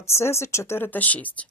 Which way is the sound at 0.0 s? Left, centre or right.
Left.